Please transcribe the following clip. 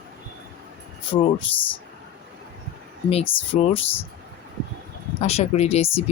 Fruits, mix fruits. আশা করি recipe.